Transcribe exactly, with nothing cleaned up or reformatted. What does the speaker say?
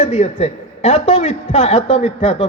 দিয়েছে। এত মিথ্যা, এত মিথ্যা, এত।